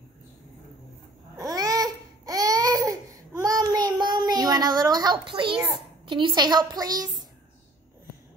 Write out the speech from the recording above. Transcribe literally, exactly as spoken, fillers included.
Mommy, mommy. You want a little help, please? Yeah. Can you say help, please?